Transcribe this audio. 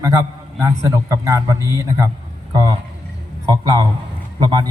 นะครับนะสนุกกับงานวันนี้นะครับ ก็ ขอกล่าวประมาณนี้.